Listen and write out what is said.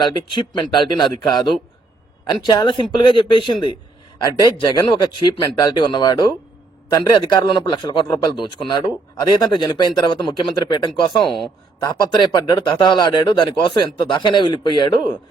Cheap mentality నాది కాదు అని చాలా సింపుల్ గా చెప్పేసింది. అంటే జగన్ ఒక చీప్ మెంటాలిటీ ఉన్నవాడు. తండ్రి అధికారంలో ఉన్నప్పుడు లక్షల కోట్ల రూపాయలు దోచుకున్నాడు. అదే తండ్రి చనిపోయిన తర్వాత ముఖ్యమంత్రి పీఠం కోసం తాపత్రయపడ్డాడు, తహతహలాడాడు, దానికోసం ఎంత దాకైనా వెళ్ళిపోయాడు.